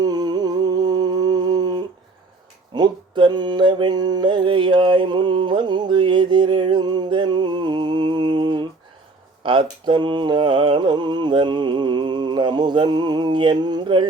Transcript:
முத்தன்ன வெண்ணகையாய் முன் வந்து எதிரெழுந்தன் அத்தன் ஆனந்தன் அமுதன் என்றள்.